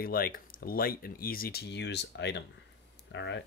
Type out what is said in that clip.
Like light and easy to use item. All right.